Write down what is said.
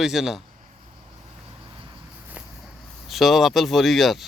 রইছে না, সব আপেল ফরিগার।